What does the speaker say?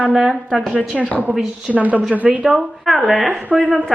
Także ciężko powiedzieć, czy nam dobrze wyjdą. Ale powiem wam tak.